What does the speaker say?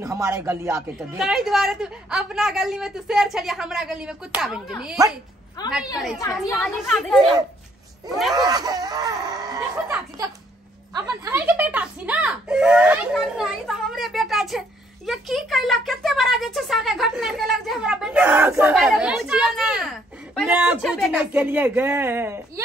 हमारे गली आके तो देख। ताहि दुआरे तू अपना गली में तू शेर छलिया, हमरा गली में कुत्ता बन गेली। हट करै छै। देखो देखो चाची, देखो अपन अहीं के बेटा छी ना। ई त हमरे बेटा छै। ये की कैलक, कते बड़ा जे छै से अहाँके घटना कैलक जे हमरा बेटा। पहिले पूछियो ना, पहिले पूछियो मैं कुछ नहीं के लिए गए।